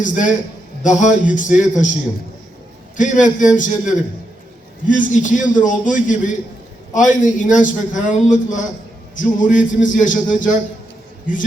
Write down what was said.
De daha yükseğe taşıyın. Kıymetli hemşerilerim, 102 yıldır olduğu gibi aynı inanç ve kararlılıkla Cumhuriyetimizi yaşatacak, yüce